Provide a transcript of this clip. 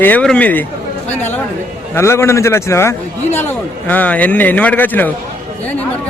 ఏ ఊరు మీది? నల్లగొండ నుంచి వచ్చినావా? ఎన్ని మటుకు వచ్చినావు?